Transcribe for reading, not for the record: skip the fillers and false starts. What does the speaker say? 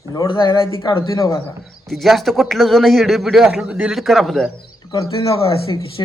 Load झालेला आहे, ती काढतोय नका आता. ती जास्त कुठलं जुनं हिडिओ बिडिओ असलं तर डिलीट करा फक्त. करतोय नका.